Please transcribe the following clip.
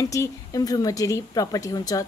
Anti inflammatory property हुन्छ।